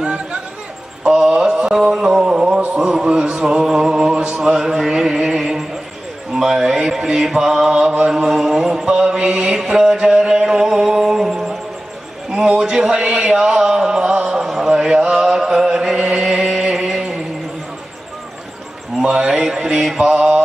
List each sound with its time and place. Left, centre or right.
0.0 s a sound: right
1.0 s mantra: centre
2.7 s music: centre
6.3 s mantra: centre
8.1 s a sound: centre
14.7 s chant: centre
18.9 s mantra: centre